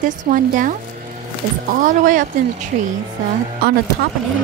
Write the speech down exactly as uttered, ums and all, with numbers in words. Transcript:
This one down. It's all the way up in the tree. So on the top and in the